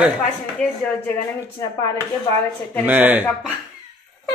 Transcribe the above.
పాషన్కే జగన్ ఇచ్చిన పాలకే బాగా చక్కెర.